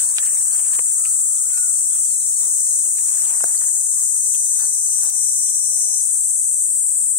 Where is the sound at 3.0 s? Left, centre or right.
Left.